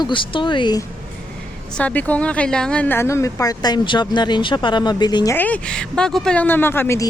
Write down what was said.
Gusto eh. Sabi ko nga kailangan na ano, may part-time job na rin siya para mabili niya. Eh, bago pa lang naman kami dito.